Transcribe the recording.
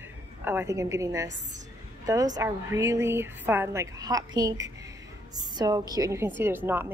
Oh, I think I'm getting this. Those are really fun, like hot pink. So cute. And you can see there's not